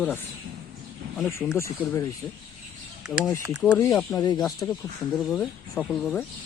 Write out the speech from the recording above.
আছে, অনেক সুন্দর শিকড় বেরোইছে এবং এই শিকড়ই আপনার এই গাছটাকে খুব সুন্দরভাবে সফলভাবে।